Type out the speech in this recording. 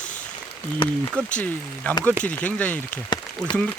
이 껍질, 나무 껍질이 굉장히 이렇게 울퉁불퉁.